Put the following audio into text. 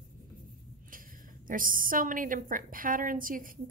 There's so many different patterns you can